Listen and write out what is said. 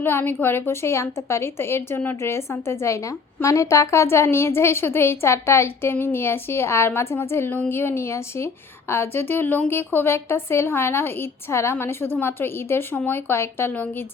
আমি ঘরে বসেই আনতে পারি, তো এর জন্য ড্রেস আনতে যাই না। মানে টাকা যা নিয়ে যাই শুধু এই চারটা আইটেমই নিয়ে আসি, আর মাঝে মাঝে লুঙ্গিও নিয়ে আসি। যদিও লুঙ্গি খুব একটা সেল হয় না ঈদ ছাড়া, মানে শুধুমাত্র ঈদের সময় কয়েকটা লুঙ্গি।